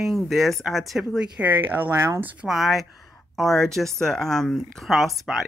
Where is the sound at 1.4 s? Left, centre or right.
Right.